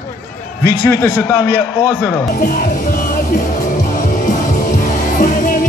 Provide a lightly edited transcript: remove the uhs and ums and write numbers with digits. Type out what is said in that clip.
Відчуйте, що там є озеро.